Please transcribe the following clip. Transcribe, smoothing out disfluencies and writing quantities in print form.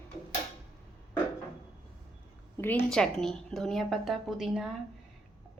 Green চাটনি, ধনিয়া পাতা, পুদিনা।